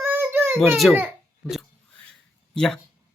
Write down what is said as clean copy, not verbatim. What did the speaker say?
बर, जेव जेव. या.